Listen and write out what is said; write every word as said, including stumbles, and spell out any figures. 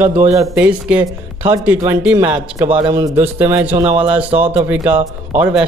दो हज़ार तेईस के third T twenty match के बारे में। दोस्तों मैच होने वाला है साउथ अफ्रीका और वेस्ट।